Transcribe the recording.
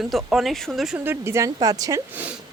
তো অনেক সুন্দর সুন্দর ডিজাইন পাচ্ছেন।